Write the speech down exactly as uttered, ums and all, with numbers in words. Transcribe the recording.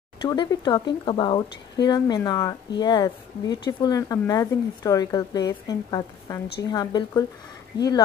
Today we talking about Hiran Minar. Yes, beautiful and amazing historical place in Pakistan. जी हाँ, बिल्कुल ये।